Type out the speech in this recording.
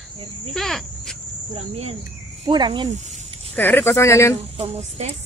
Qué rico. Pura miel. Pura miel. Qué rico, doña León. Como usted.